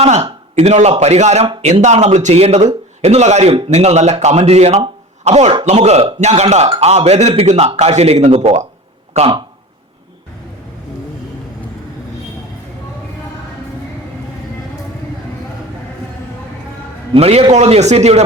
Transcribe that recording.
ഇതിനുള്ള പരിഹാരം? എന്താണ് നമ്മൾ ചെയ്യേണ്ടത് എന്നുള്ള കാര്യം നിങ്ങൾ നല്ല കമന്റ് ചെയ്യണം. അപ്പോൾ നമുക്ക് ഞാൻ കണ്ട ആ വേദനിപ്പിക്കുന്ന കാഴ്ചയിലേക്ക് നിങ്ങൾക്ക് പോകാം. കാണാം. Medical college SCTയുടെ.